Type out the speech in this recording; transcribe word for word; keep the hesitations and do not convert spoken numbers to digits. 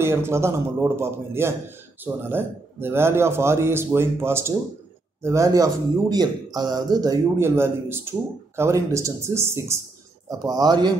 இடத்துல தான் நம்ம லோடு பார்ப்போம் இல்லையா? ஸோ அதனால் the value of R A is going positive, the value of U D L, அதாவது the U D L value is two, covering distance is six. அப்போ RA.